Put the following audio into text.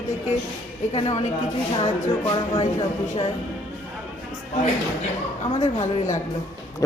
থেকে এখানে অনেক কিছু সাহায্য করা হয় সব বিষয়ে। স্কুল আমাদের ভালোই লাগলো।